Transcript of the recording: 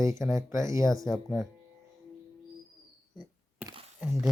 এখানে একটা ইয়ে আছে আপনার।